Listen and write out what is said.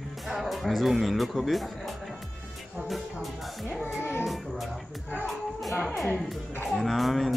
Let me zoom in, look a bit. You know what I mean?